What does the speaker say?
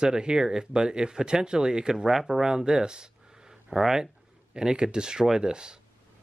Instead of here, but if potentially it could wrap around this, all right, and it could destroy this.